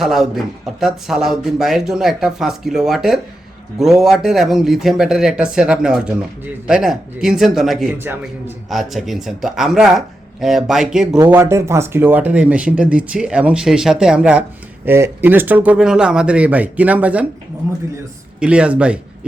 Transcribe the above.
সালাউদ্দিন, অর্থাৎ সালাউদ্দিন ভাইয়ের জন্য একটা 5 কিলো ওয়াটের গ্রোওয়াটের এবং লিথিয়াম ব্যাটারির একটা সেট আপ নেওয়ার জন্য, তাই না? কিনছেন তো নাকি? কিনছি, আমি কিনছি। আচ্ছা, কিনছেন। তো আমরা বাইকে গ্রো ওয়াটের 5 কিলো ওয়াটের এই মেশিনটা দিচ্ছি এবং সেই সাথে আমরা ইনস্টল করবেন হলো আমাদের এই ভাই, কি নাম ভাইজান? মোহাম্মদ ইলিয়াস। ইলিয়াস ভাই।